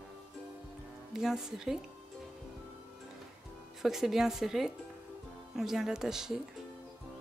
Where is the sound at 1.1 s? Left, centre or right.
Centre.